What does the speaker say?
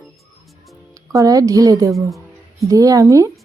কড়াইয়ে ঢেলে দেব। দিয়ে আমি